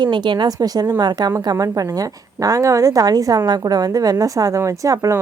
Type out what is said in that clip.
இன்றைக்கி என்ன ஸ்பெஷல்னு மறக்காமல் கமெண்ட் பண்ணுங்கள். நாங்கள் வந்து தாலி சால்னா கூட வந்து வெள்ளை சாதம் வச்சு அப்பளம்.